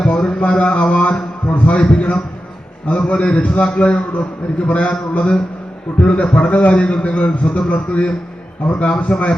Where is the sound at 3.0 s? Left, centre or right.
Left.